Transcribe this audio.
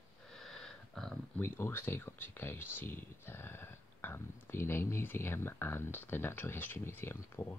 We also got to go to the V&A Museum and the Natural History Museum for